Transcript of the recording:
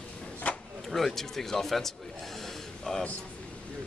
Really, two things offensively.